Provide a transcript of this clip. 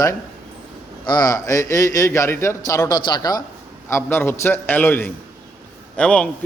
এই গাড়িটার চারোটা চাকা আপনার হচ্ছে অ্যালয় রিং এবং।